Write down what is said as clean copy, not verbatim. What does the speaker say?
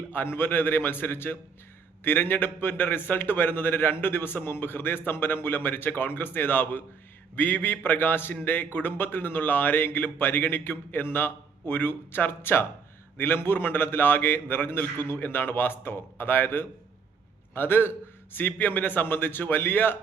അൻവറിനെതിരെ മത്സരിച്ച് തിരഞ്ഞെടുപ്പിന്റെ റിസൾട്ട് വരുന്നതിന് 2 ദിവസം മുമ്പ് ഹൃദയസ്തംഭനം മൂലം മരിച്ച കോൺഗ്രസ് നേതാവ് വി പ്രകാശിന്റെ കുടുംബത്തിൽ നിന്നുള്ള ആരെയെങ്കിലും പരിഗണിക്കും എന്ന ഒരു ചർച്ച നിലമ്പൂർ മണ്ഡലത്തിലാകെ നിറഞ്ഞു നിൽക്കുന്നു എന്നാണ് വാസ്തവം. അതായത് അത് CPM-നെ സംബന്ധിച്ച് വലിയ